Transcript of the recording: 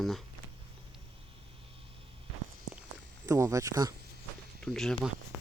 Tu ławeczka, tu drzewa.